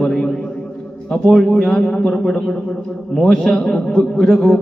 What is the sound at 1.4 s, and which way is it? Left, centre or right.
A man's voice, centre.